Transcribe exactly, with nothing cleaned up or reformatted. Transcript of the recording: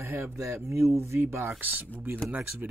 I have that Mew V box will be the next video.